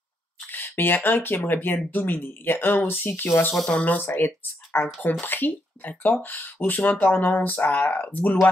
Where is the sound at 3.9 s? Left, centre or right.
Left.